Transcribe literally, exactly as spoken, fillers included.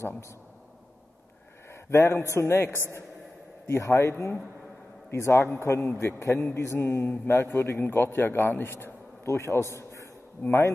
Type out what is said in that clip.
Während zunächst die Heiden, die sagen können, wir kennen diesen merkwürdigen Gott ja gar nicht, durchaus meinen,